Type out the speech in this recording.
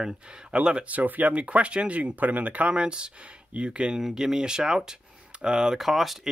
And I love it. So if you have any questions, you can put them in the comments. You can give me a shout. The cost